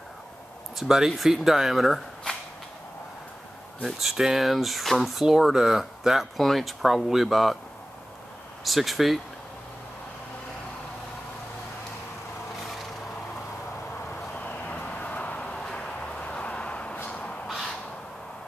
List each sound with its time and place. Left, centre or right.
0.7 s speech: centre
3.8 s speech: centre
5.2 s speech: centre
8.6 s speech: centre
14.0 s vehicle: left
17.5 s crow: centre